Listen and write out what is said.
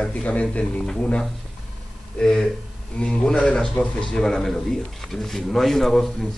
Prácticamente ninguna de las voces lleva la melodía. Es decir, no hay una voz principal.